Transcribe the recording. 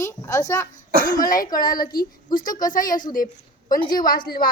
असं आणि मलाही कळालं की पुस्तक कसाही असू दे, पण जे वाचले.